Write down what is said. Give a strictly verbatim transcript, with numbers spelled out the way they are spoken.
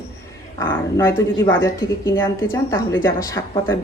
আর নয়তো যদি বাজার থেকে কিনে আনতে চান তাহলে যারা শাক পাতা।